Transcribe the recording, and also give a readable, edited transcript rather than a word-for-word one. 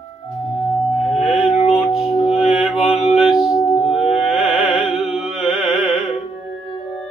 E lucevan le stelle.